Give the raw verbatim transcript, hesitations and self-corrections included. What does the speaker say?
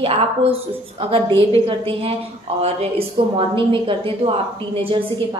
आप अगर डे पे करते हैं और इसको मॉर्निंग में करते हैं तो आप टीनेजर्स के पास।